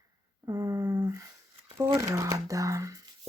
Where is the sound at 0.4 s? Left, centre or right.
Right.